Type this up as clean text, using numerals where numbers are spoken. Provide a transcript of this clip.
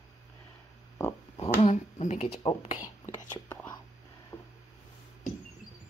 Oh, hold on. Let me get you. Okay, we got your paw.